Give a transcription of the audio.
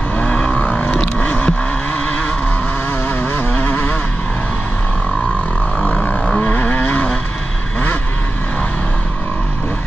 (no speech)